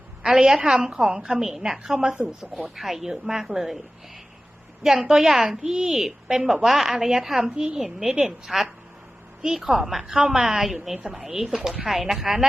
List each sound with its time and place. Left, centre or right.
0.2 s a woman's voice: centre
4.8 s a woman's voice: centre